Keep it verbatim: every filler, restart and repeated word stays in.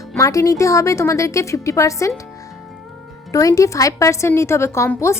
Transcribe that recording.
মাটি নিতে হবে তোমাদেরকে fifty percent, twenty five percent নিতে হবে কম্পোস্ট।